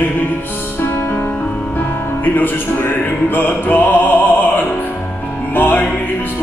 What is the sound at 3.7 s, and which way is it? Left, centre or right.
Music, left.